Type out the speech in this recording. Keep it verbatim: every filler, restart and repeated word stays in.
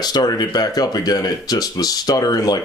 Started it back up again, it just was stuttering like